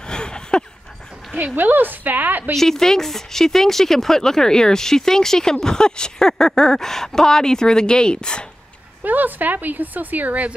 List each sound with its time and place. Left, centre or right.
0.0 s a sound: left
1.3 s speech: right
2.5 s speech: centre
9.0 s speech: right